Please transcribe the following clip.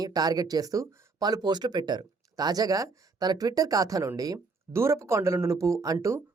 Target చేస్తూ పలు పోస్టులు పెట్టారు. తాజాగా తన ట్విట్టర్ ఖాతా నుండి దూరపు కొండలు నునుపు అంటూ